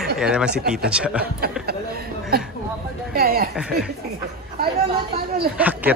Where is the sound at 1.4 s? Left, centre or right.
Right.